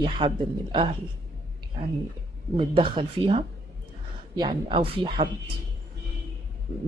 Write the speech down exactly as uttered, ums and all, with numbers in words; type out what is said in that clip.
حد من الأهل يعني متدخل فيها، يعني أو في حد.